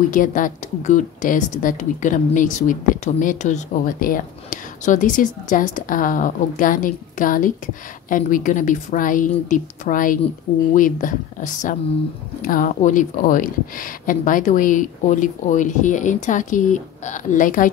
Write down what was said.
We get that good taste that we're gonna mix with the tomatoes over there. So this is just organic garlic, and we're gonna be frying, deep frying with some olive oil. And by the way, olive oil here in Turkey, like I